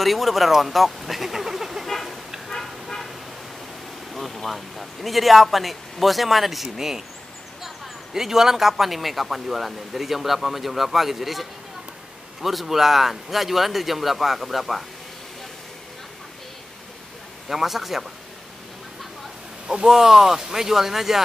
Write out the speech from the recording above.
Ribu udah pada rontok. Mantap. Ini jadi apa nih? Bosnya mana di sini? Jadi jualan kapan nih, Mei? Kapan jualannya? Dari jam berapa sampai jam berapa gitu? Jadi baru sebulan. Enggak, jualan dari jam berapa ke berapa? Yang masak siapa? Oh, bos. Mei jualin aja.